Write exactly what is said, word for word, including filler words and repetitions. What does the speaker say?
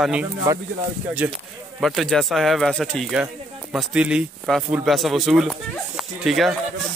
नहीं, but but जैसा है वैसा ठीक है। मस्ती ली, फुल पैसा वसूल, ठीक है।